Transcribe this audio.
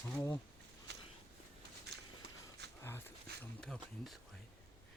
โอ้ พาชมเทือกหินสวย